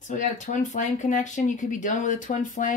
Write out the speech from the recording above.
So we got a twin flame connection. You could be dealing with a twin flame.